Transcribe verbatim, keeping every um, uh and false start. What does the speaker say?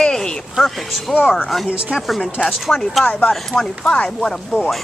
Hey, perfect score on his temperament test, twenty-five out of twenty-five. What a boy.